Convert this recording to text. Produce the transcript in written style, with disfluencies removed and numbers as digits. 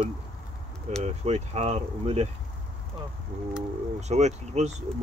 شوية حار وملح. وسويت الرز.